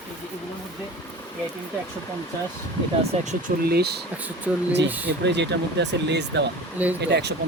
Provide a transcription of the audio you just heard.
এই যে এগুলোর মধ্যে এই আইটেমটা 150, এটা আছে 140। 140। জি, এরপরে যেটার মধ্যে আছে লেস দেওয়া, এটা 150।